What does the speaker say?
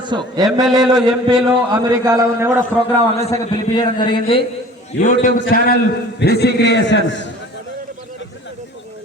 ఎమ్మెల్యేలు, ఎంపీలు అమెరికాలో ఉన్న కూడా ప్రోగ్రామ్ అమేషంగా పిలిపించడం జరిగింది. YouTube channel VC creations.